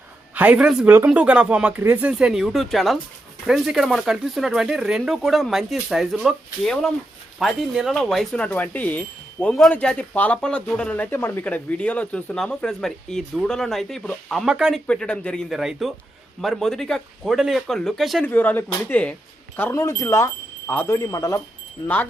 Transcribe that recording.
Hi friends, welcome to Gana Pharma Creations and YouTube channel. Friends, ఇక్కడ మనకు కనిపిస్తున్నటువంటి రెండు కూడా మంచి సైజుల్లో కేవలం 10 నెలల వయసు ఉన్నటువంటి ఒంగోలు జాతి పాలపల్ల దూడలను అయితే మనం ఇక్కడ వీడియోలో చూస్తున్నాము. ఫ్రెండ్స్, మరి ఈ దూడలను అయితే ఇప్పుడు అమ్మకానికి పెట్టడం జరిగింది రైతు. మరి మొదటిగా కోడలి యొక్క లొకేషన్ వివరాలకు వెళితే కర్నూలు జిల్లా ఆదోని మండలం.